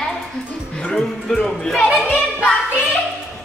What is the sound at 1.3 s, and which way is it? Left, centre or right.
Music, centre.